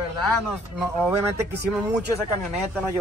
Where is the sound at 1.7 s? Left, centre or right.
Centre.